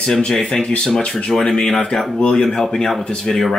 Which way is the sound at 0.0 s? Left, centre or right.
Centre.